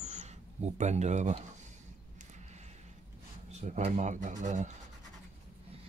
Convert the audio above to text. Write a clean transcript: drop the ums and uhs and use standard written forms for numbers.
will bend over. So if I mark that there,